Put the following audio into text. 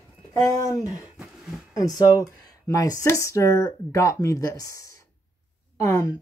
And so my sister got me this.